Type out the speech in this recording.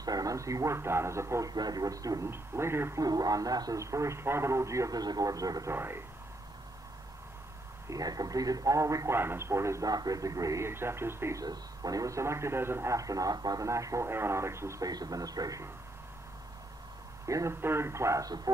Experiments he worked on as a postgraduate student later flew on NASA's first orbital geophysical observatory. He had completed all requirements for his doctorate degree except his thesis when he was selected as an astronaut by the National Aeronautics and Space Administration. In the third class of